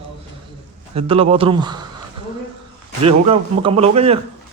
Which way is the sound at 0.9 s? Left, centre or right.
Centre.